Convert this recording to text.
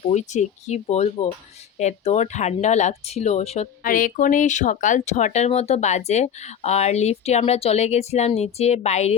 বইছে, কি বলবো, এত ঠান্ডা লাগছিল সত্যি। আর এখন এই সকাল 6টার মতো বাজে, আর লিফটে আমরা চলে গেছিলাম নিচে। বাইরে।